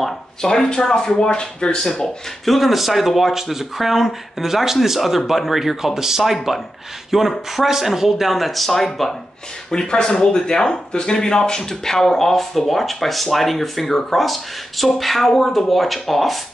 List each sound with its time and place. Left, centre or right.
0.4 s speech: centre
2.4 s speech: centre
9.7 s speech: centre